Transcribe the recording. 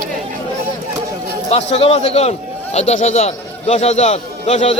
500 কম আছে কোন? আর 10,000, 10,000, 10,000।